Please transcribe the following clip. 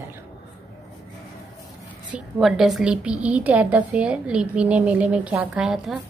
What does Lipi eat at the fair? लिपि ने मेले में क्या खाया था?